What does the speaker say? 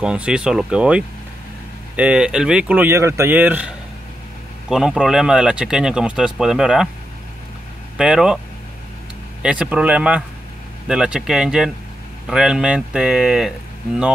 Conciso a lo que voy. El vehículo llega al taller con un problema de la check engine, como ustedes pueden ver, ¿verdad? Pero ese problema de la check engine realmente no.